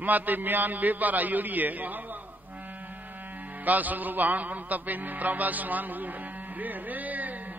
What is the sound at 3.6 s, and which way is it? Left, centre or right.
Music, right.